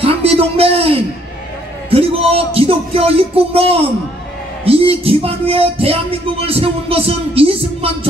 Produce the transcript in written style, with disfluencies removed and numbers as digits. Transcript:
한미동맹 그리고 기독교 입국론, 이 기반 위에 대한민국을 세운 것은 이승만.